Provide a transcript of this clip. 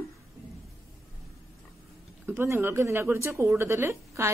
അപ്പോൾ നിങ്ങൾക്ക് ഇതിനെക്കുറിച്ച് കൂടുതൽ